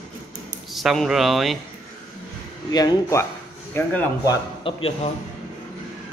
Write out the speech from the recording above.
Xong rồi, gắn quạt, gắn cái lồng quạt úp vô thôi.